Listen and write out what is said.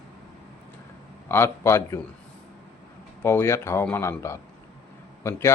आज 5 जून. पाहूयात हवामान अंदाज. पण त्या.